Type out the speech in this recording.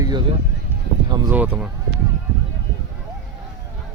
ગયો છે. આમ જુઓ તમે.